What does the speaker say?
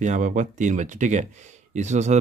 यहाँ पर आपका 3 बच्चे, ठीक है। इसके साथ।